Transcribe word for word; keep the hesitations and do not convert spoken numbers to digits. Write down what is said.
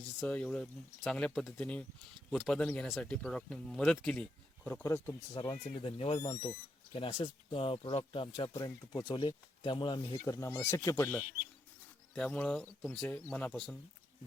एवढं चांगल्या पद्धतीने उत्पादन घेण्यासाठी प्रॉडक्टने मदत केली. खरोखरच तुमचं सर्वांचं मी धन्यवाद मानतो की आणि असेच प्रॉडक्ट आमच्यापर्यंत पोचवले, त्यामुळं आम्ही हे करणं आम्हाला शक्य पडलं. त्यामुळं तुमचे मनापासून.